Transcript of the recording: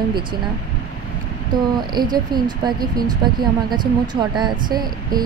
আমি বেচি না। তো এই যে ফিঞ্চ পাখি আমার কাছে মোট 6টা আছে। এই।